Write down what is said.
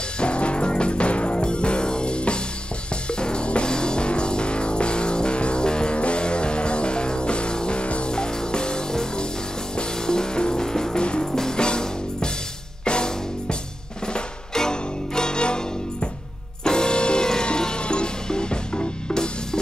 (no speech)